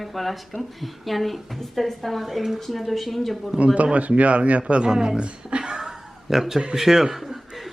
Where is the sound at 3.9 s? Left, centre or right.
Right.